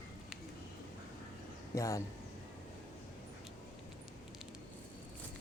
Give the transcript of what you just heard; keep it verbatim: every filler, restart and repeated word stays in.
Yan.